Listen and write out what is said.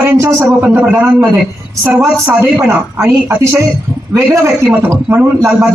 आजपर्यंतच्या सर्व पंतप्रधानांमध्ये सर्वात साधेपणा आणि अतिशय वेगळं व्यक्तिमत्व म्हणून लालबहादूर.